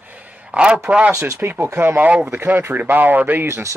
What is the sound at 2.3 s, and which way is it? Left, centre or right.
Speech, right.